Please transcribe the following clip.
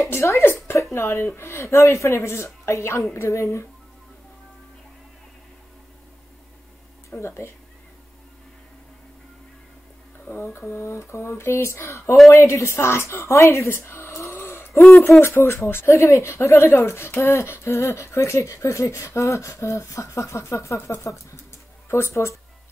Did I just put... No, I didn't. That'd be funny if I yanked him in. How's that bitch? Come on, come on, come on, please. Oh, I need to do this fast. I need to do this. Ooh, pause, pause, pause. Look at me. I gotta go. Quickly, quickly. Fuck, fuck, fuck, fuck, fuck, fuck, fuck. Pause, pause.